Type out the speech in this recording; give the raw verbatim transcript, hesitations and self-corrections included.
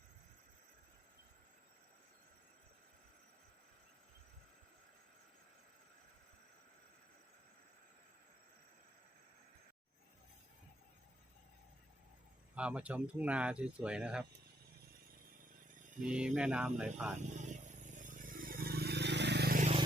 พามาชมทุ่งนาสวยๆนะครับ มีแม่น้ำไหลผ่าน